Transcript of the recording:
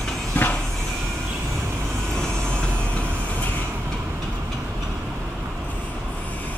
(no speech)